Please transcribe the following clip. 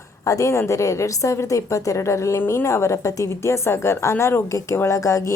ಅದೇನೆಂದರೆ 2022ರಲ್ಲಿ ಮೀನಾ ಅವರ ಪತಿ ವಿದ್ಯಾಸಾಗರ್ ಅನಾರೋಗ್ಯಕ್ಕೆ ಒಳಗಾಗಿ.